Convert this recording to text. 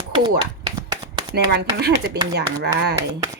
คู่อะ ในวันข้างหน้าจะเป็นอย่างไร